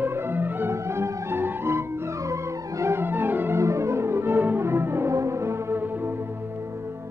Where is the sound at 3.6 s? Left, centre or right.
Right.